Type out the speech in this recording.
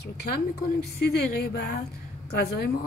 رو کم می‌کنیم. 30 دقیقه بعد غذای ما.